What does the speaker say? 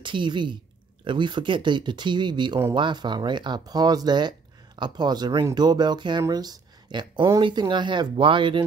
TV. We forget the TV be on Wi-Fi, right? I pause that. I pause the Ring doorbell cameras. And only thing I have wired in.